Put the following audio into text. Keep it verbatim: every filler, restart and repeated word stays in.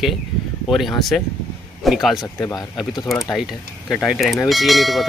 के और यहाँ से निकाल सकते हैं बाहर। अभी तो थोड़ा टाइट है, क्या टाइट रहना भी चाहिए, नहीं तो पता।